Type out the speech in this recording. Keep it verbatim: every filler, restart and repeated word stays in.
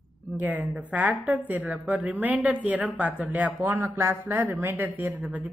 இங்கே இந்த factor theorem, இப்போ ரிமைண்டர் தியரம் பார்த்தோம் இல்லையா? போன கிளாஸில் ரிமைண்டர் தியரத்தை பற்றி.